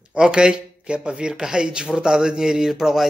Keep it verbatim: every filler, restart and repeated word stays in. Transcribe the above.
Ok, que é para vir cá e desfrutar do dinheiro e ir para lá.